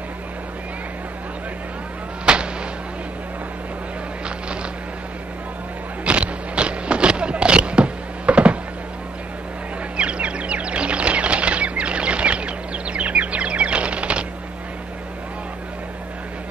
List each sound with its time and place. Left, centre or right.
2.3 s artillery fire: centre
6.0 s a sound: right
9.9 s bird flight: right